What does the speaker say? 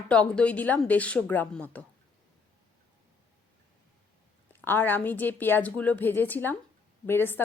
টক দই দিলাম 150 গ্রাম মতো। আর আমি যে পেঁয়াজগুলো ভেজেছিলাম বেরেস্তা।